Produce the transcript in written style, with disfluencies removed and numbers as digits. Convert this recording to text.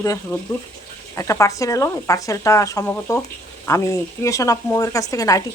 রোদ্দুর একটা পার্সেল এলো। এই পার্সেলটা সম্ভবত আমি ক্রিয়েশন অফ মোয়ের কাছ থেকে নাইটি।